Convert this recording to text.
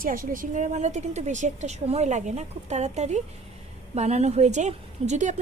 আসলে সিঙ্গারা বানাতে কিন্তু বেশি একটা সময় লাগে না, খুব তাড়াতাড়ি বানানো হয়ে যায়। যদি